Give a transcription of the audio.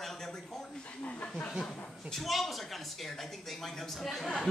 Around every corner. Chihuahuas are kind of scared. I think they might know something.